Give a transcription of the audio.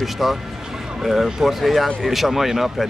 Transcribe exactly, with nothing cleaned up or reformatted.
Pista portréját, és a mai nap pedig.